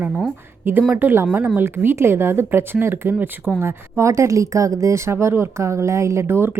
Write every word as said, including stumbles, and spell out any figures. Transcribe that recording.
பண்ணணும். இது மட்டும் இல்லாமல் நம்மளுக்கு வீட்டில் ஏதாவது பிரச்சனை இருக்குதுன்னு வச்சுக்கோங்க, வாட்டர் லீக் ஆகுது, ஷவர் ஒர்க் ஆகலை, இல்லை டோர்.